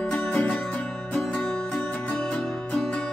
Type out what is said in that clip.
(no speech)